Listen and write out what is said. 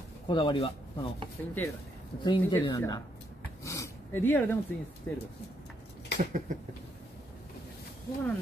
こだわりはそのツインテールだね。ツインテールなんだ。え、リアルでもツインテールが好きなの？そうなん。